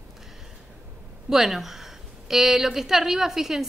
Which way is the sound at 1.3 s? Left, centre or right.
Centre.